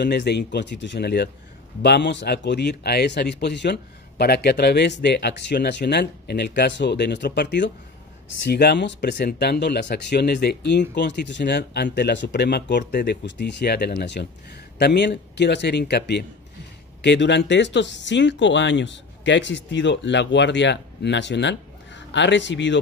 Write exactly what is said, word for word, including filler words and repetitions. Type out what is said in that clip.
De inconstitucionalidad. Vamos a acudir a esa disposición para que a través de Acción Nacional, en el caso de nuestro partido, sigamos presentando las acciones de inconstitucionalidad ante la Suprema Corte de Justicia de la Nación. También quiero hacer hincapié que durante estos cinco años que ha existido la Guardia Nacional, ha recibido